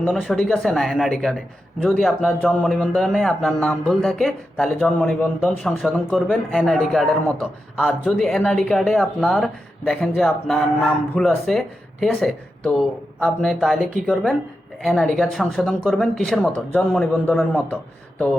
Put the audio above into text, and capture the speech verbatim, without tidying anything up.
সঠিক আছে না এনআইডি কার্ডে। যদি আপনার জন্ম নিবন্ধনে আপনার নাম ভুল থাকে, তাহলে জন্ম নিবন্ধন সংশোধন করবেন এনআইডি কার্ডের মতো। আর যদি এনআইডি কার্ডে আপনার দেখেন যে আপনার নাম ভুল আছে, ঠিক আছে, তো আপনি তাহলে কি করবেন? এনআইডি কার্ড সংশোধন করবেন কিসের মতো? জন্ম নিবন্ধনের মতো। তো।